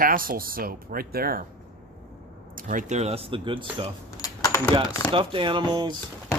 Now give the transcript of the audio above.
Castle soap right there. Right there, that's the good stuff. We got stuffed animals.